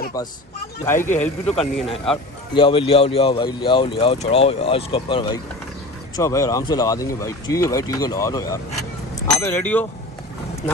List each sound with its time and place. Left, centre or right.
0.9 s speech: left; by 9.8 s centre